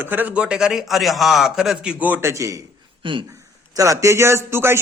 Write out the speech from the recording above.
खरंच गोट आहे का रे? अरे हा, खरंच की गोटच आहे. चला तेजस, तू काय?